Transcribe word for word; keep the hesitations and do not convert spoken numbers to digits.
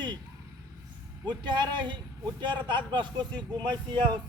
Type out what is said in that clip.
উঠে হারে উঠে হারে দাঁত ব্রাশ করছি, ঘুমাইছি। ইয়া।